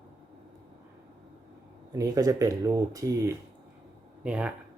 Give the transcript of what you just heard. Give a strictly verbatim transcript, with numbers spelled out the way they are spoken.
อันนี้ก็จะเป็นรูปที่ นี่ฮะ